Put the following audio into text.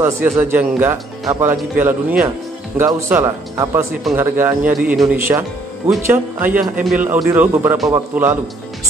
Asia saja enggak, apalagi Piala Dunia. Enggak usah lah, apa sih penghargaannya di Indonesia? Ucap ayah Emil Audero beberapa waktu lalu.